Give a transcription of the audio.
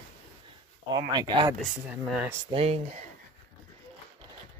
Oh my god, this is a nice thing.